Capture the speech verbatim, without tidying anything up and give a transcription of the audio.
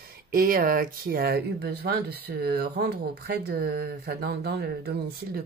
et euh, qui a eu besoin de se rendre auprès de, enfin, dans, dans le domicile de